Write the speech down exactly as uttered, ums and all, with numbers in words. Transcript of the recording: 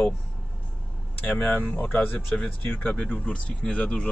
Ja miałem okazję przebiec kilka biegów górskich, nie za dużo.